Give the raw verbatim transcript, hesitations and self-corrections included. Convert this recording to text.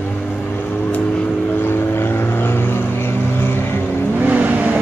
(no speech)